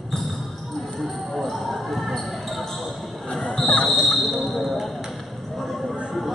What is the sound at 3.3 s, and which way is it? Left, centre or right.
Basketball bounce, left.